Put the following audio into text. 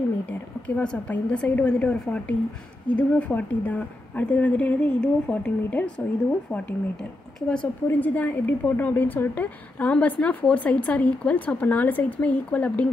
Metre. ஓகேவா? So அப்போ இந்த சைடு வந்துட்டு ஒரு 40, இதுவும் 40 தான். அடுத்தது வந்துட்டு என்னது, இதுவும் 40 மீட்டர். ஸோ இதுவும் 40 மீட்டர். ஓகேவா? ஸோ புரிஞ்சுதான் எப்படி போடுறோம் அப்படின்னு சொல்லிட்டு. ராம்பஸ்னால் 4 sides are equal. So அப்போ 4 சைட்ஸுமே ஈக்குவல் அப்படிங்கிற.